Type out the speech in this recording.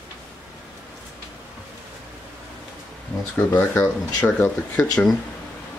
Let's go back out and check out the kitchen.